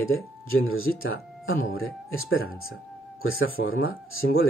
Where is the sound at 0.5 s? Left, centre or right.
Left.